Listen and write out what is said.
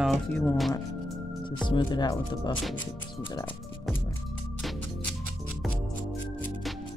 Now, if you want to smooth it out with the buffer, you can smooth it out with the buffer.